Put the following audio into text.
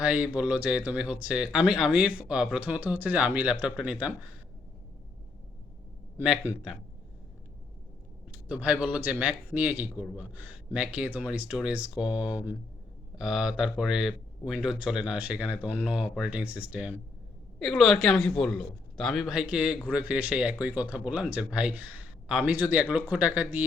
ভাই বলল যে তুমি হচ্ছে আমি আমি প্রথমত হচ্ছে যে আমি ল্যাপটপটা নিতাম, ম্যাক নিতাম। তো ভাই বলল যে ম্যাক নিয়ে কি করবা? ম্যাকে তোমার স্টোরেজ কম, তারপরে উইন্ডোজ চলে না, সেখানে তো অন্য অপারেটিং সিস্টেম, এগুলো আর কি আমাকে বলল। তো আমি ভাইকে ঘুরে ফিরে সেই একই কথা বললাম যে ভাই, আমি যদি 1 লক্ষ টাকা দিয়ে